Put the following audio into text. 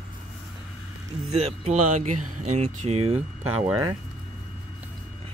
The plug into power.